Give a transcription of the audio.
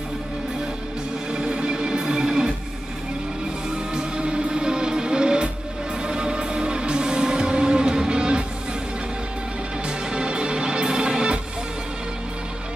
(no speech)